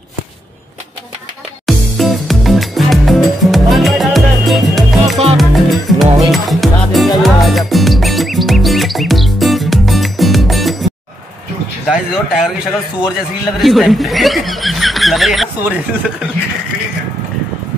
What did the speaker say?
Guys देखो tiger की शक्ल सुअर जैसी नहीं लग रही इस टाइम पे। लग रही है ना सुअर जैसी शक्ल।